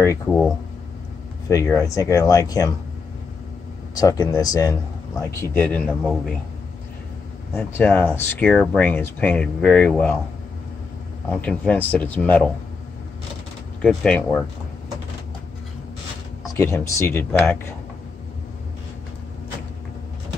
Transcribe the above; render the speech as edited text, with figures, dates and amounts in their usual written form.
Very cool figure. I think I like him tucking this in like he did in the movie. That scarab ring is painted very well. I'm convinced that it's metal. Good paint work. Let's get him seated back.